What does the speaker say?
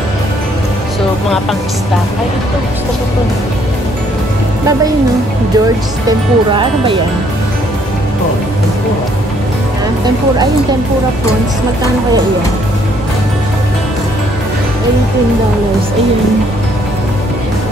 So, mga pang-stock. Ay, ito. Gusto ko to. Baba yun, no? George Tempura. Ano ba yan? Oh, tempura. Ah, tempura. Ay, yung tempura prawns. Magkano kaya iyan? $18. Ayun.